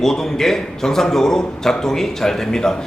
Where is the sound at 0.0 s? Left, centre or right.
Centre.